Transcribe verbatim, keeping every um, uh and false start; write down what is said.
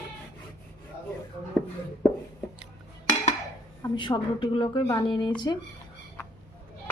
আমি সব রুটিগুলোকে বানিয়ে নিয়েছি।